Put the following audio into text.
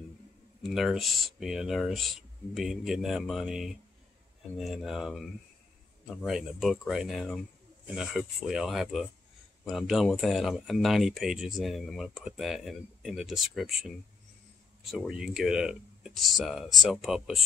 Nurse, being a nurse, getting that money, and then I'm writing a book right now, and hopefully I'll have when I'm done with that, I'm 90 pages in, and I'm going to put that in the description, so where you can get it's self-published.